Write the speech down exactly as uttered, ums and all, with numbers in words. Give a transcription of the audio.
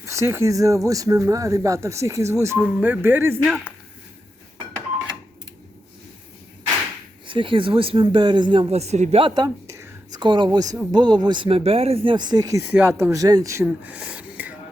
Всіх із восьмим, ребята, всіх із восьмим березня. Всіх із восьмим березня вас, ребята. Скоро восьме, було восьме березня, всіх із святом женщин.